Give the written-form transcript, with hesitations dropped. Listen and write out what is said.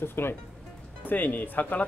少ない。繊維に逆ら。